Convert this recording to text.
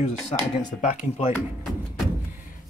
Are sat against the backing plate.